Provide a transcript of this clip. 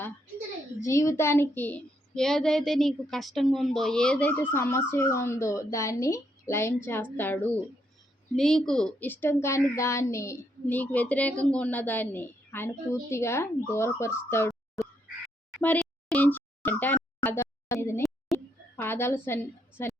జీవితానికి ఏదైతే నీకు కష్టంగా ఉందో, ఏదైతే సమస్యగా ఉందో దాన్ని లయం చేస్తాడు. నీకు ఇష్టం కాని దాన్ని, నీకు వ్యతిరేకంగా ఉన్న దాన్ని ఆయన పూర్తిగా దూరపరుస్తాడు. మరి ఏం అంటే ఆయన పాదాల సన్నిధిని.